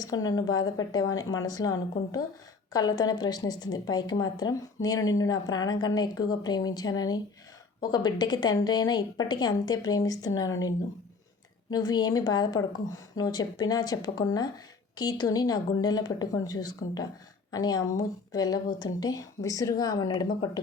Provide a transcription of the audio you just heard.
నన్ను బాధ పెట్టావా అని మనసులో అనుకుంటూ కళ్ళతోనే ప్రశ్నిస్తుంది. పైకి మాత్రం నేను నిన్ను నా ప్రాణం కన్నా ఎక్కువగా ప్రేమించానని, ఒక బిడ్డకి తండ్రి అయినా ఇప్పటికీ అంతే ప్రేమిస్తున్నాను నిన్ను. నువ్వు ఏమీ బాధపడకు. నువ్వు చెప్పినా చెప్పకున్నా కీతుని నా గుండెల్లో పెట్టుకొని చూసుకుంటా అని అమ్ము వెళ్ళబోతుంటే విసురుగా ఆమె నడుమ పట్టు.